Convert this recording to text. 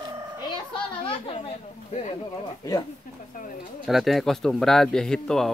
Ella sola va, Carmelo. Sí, ella sola va. Ya. Ya la tiene acostumbrada el viejito.